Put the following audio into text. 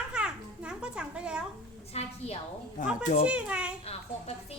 ค่ะ น้ำก็สั่งไปแล้ว ชาเขียว เขาเป๊ป จบ ซี่ไง โค้กเป๊ปซี่